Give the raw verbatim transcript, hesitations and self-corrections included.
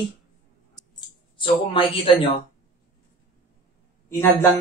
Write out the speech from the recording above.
So kung makikita nyo, in-add lang.